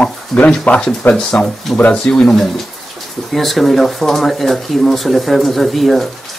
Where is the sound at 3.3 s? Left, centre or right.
Centre.